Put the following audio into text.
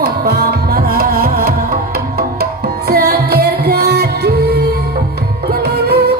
Paman. Cangkir gading.